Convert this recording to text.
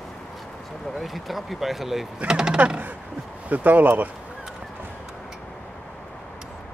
Ze hebben er geen trapje bij geleverd. De touwladder.